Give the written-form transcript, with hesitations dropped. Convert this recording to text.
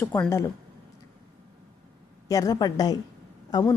కొండలు ఎర్రబడ్డాయి. అవును.